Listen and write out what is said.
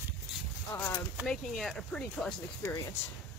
Making it a pretty pleasant experience.